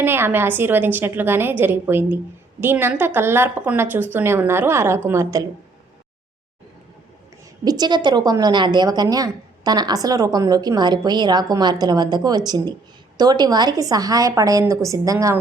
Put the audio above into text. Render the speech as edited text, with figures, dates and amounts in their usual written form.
ఆమె ఆశీర్వదించినట్లుగానే జరిగిపోయింది. దీన్నంతా కళ్ళార్పకుండా చూస్తూనే ఉన్నారు ఆ రాకుమార్తెలు. బిచ్చగత్తె రూపంలోని ఆ దేవకన్య తన అసలు రూపంలోకి మారిపోయి రాకుమార్తెల వద్దకు వచ్చింది. తోటి వారికి సహాయపడేందుకు సిద్ధంగా.